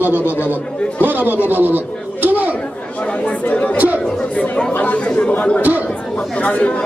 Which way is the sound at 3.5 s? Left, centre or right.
Left.